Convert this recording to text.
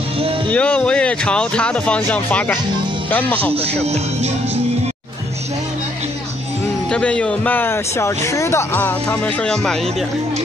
以后我也朝他的方向发展，这么好的设备。这边有卖小吃的啊，他们说要买一点。